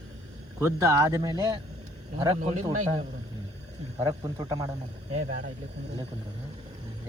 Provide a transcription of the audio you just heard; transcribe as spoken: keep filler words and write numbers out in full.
ಖುದ್ದ ಆದ್ಮೇಲೆ ಹೊರಗೆ ಕುಂತು ಊಟ, ಹೊರಗೆ ಕುಂತು ಊಟ ಮಾಡೋಣ. ಏ ಬೇಡ, ಇಲ್ಲೇ ಕುಂದ್ರು. ಇಲ್ಲೇ ಕುಂದ್ರು.